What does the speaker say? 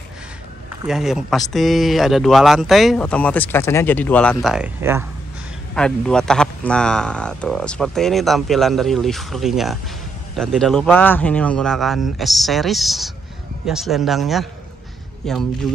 Ya, yang pasti ada dua lantai, otomatis kacanya jadi dua lantai ya. Ada dua tahap. Nah, tuh seperti ini tampilan dari liverynya. Dan tidak lupa ini menggunakan S series ya selendangnya yang juga.